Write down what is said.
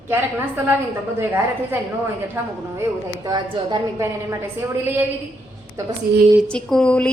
ક્યારેક નાસ્તો લાવીને તો બધું એક હારે થઈ જાય ને, ન હોય તો ઠામુક ન હોય એવું થાય. તો આજ જો ધાર્મિક ભાઈને એના માટે સેવડી લઈ આવી હતી, તો પછી ચીકુ લઈ.